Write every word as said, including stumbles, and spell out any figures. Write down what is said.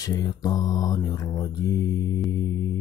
Syaitanir rajim.